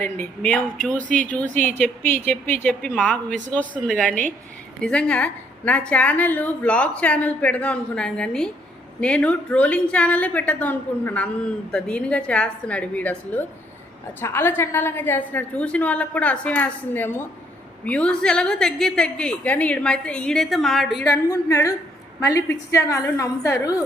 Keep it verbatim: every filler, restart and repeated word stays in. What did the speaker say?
అండి. మేము చూసి చూసి చెప్పి చెప్పి చెప్పి మాకు విసుగొస్తుంది. కానీ నిజంగా నా channel vlog channel పెడదాం అనుకున్నాను, కానీ నేను ట్రోలింగ్ ఛానలే పెట్టేద్దాం అనుకుంటున్నాను. అంత దీనిగా చేస్తున్నాడు వీడు అసలు, చాలా చండాలంగా చేస్తున్నాడు. చూసిన వాళ్ళకు కూడా అసహ్యం వేస్తుందేమో. వ్యూస్ ఎలాగో తగ్గి తగ్గి, కానీ ఈడమైతే ఈడైతే మాడు. ఈడు అనుకుంటున్నాడు మళ్ళీ పిచ్చి జనాలు నమ్ముతారు.